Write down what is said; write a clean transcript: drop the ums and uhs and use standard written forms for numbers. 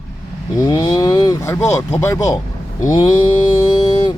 오, 밟어, 더 밟어. 오.